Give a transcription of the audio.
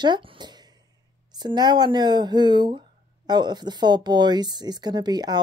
So now I know who out of the four boys is going to be our